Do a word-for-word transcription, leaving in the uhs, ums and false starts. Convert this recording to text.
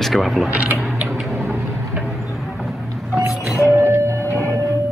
Let's go have a look.